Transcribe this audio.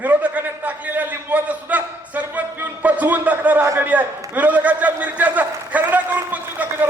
विरोधकाने टाकलेल्या लिंबूचा सुद्धा सरबत पिऊन पचवून दाखणारा आघाडी आहे. विरोधकाच्या मिरच्याचा खरडा करून पचवून दाखवणारा.